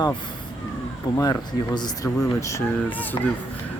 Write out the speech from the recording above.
Помер, його застрелили чи засудив.